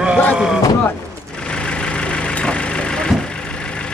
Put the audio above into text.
Za a tafi.